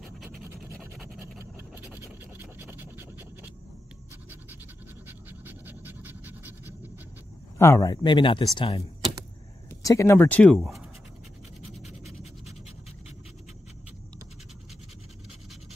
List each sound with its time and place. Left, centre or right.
0.7 s a sound: centre
1.9 s scratch: centre
5.0 s pant: centre
7.5 s speech: centre
9.7 s speech: centre
12.1 s scratch: centre